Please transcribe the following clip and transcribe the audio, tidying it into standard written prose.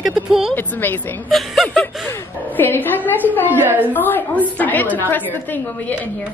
At the pool? It's amazing. Fanny pack matching bags. Yes. Oh, I always forget to press the thing when we get in here.